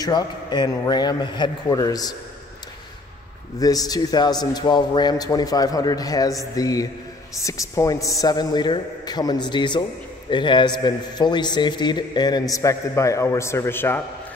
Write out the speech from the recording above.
Truck and Ram headquarters. This 2012 Ram 2500 has the 6.7 liter Cummins diesel. It has been fully safetied and inspected by our service shop.